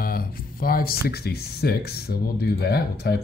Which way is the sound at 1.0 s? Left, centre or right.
Left.